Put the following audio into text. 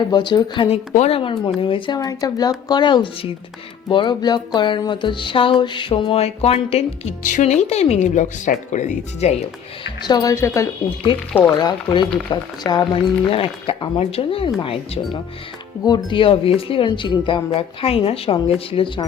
বছর খানেক পর আমার মনে হয়েছে আমার একটা ব্লগ করা উচিত। বড় ব্লগ করার মতো সাহস, সময়, কন্টেন্ট কিচ্ছু নেই, তাই mini blog start করে দিয়েছি। যাই হোক, সকাল সকাল উঠে কড়া করে দু কাপ চা বানিয়ে নিলাম, একটা আমার জন্য আর মায়ের জন্য, গুড় দিয়ে অবভিয়াসলি, কারণ চিনিটা আমরা খাই না। সঙ্গে ছিল।